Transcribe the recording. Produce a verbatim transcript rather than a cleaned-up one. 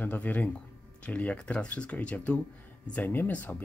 Trendowi rynku. Czyli jak teraz wszystko idzie w dół, zajmiemy sobie.